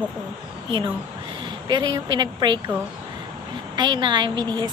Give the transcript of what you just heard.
Ko. Pero yung pinag-pray ko, ayun na nga yung binigay.